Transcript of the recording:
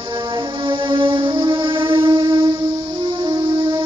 (no speech)